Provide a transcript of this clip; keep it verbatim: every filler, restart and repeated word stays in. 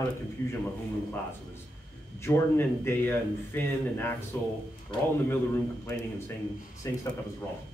Of confusion in my homeroom class. It was Jordan and Daya and Finn and Axel were all in the middle of the room complaining and saying, saying stuff that was wrong.